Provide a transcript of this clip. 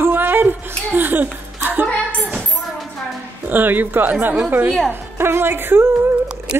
What? I bought it at the store one time. Oh, you've gotten that before? Nokia. I'm like, who?